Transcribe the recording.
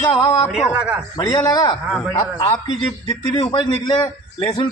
भाव आपको बढ़िया लगा। बढ़िया लगा? हाँ, बढ़िया लगा। आपकी जितनी भी उपज निकले लहसुन।